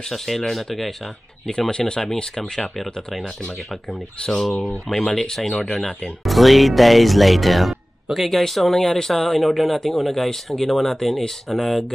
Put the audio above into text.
Sa seller na to guys ha. Hindi ko naman sinasabing scam siya pero tatry natin makipag-communicate. So may mali sa in-order natin. 3 days later. Okay guys, so ang nangyari sa in-order natin una guys, ang ginawa natin is nag